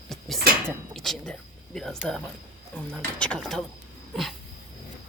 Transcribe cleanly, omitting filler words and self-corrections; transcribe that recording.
Bitmiş zaten içinde. Biraz daha var. Onları da çıkartalım.